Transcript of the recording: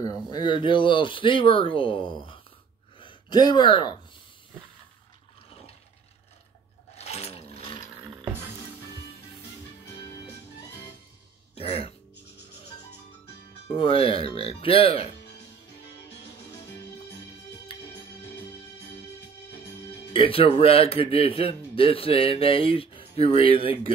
We're going to do a little Steve Urkel. Steve Urkel. Damn. It's a rare condition this day and age to really good.